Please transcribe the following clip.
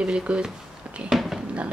Really good. Okay, now.